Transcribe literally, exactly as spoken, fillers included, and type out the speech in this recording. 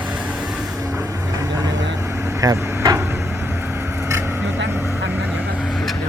เร็วๆนะ ครับ นิวตันคันนั้นเดี๋ยวก็เร็ว.